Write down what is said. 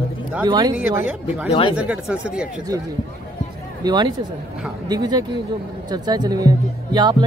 भिवानी नहीं है भैया, भिवानी महेंद्रगढ़ संसदीय क्षेत्र। जी जी, भिवानी से सर। हाँ। दिग्विजय की जो चर्चाएं चली हुई है कि या आप।